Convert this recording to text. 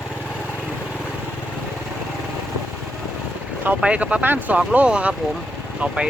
เข้าไปก็ประมาณ2 โลครับผม เข้าไป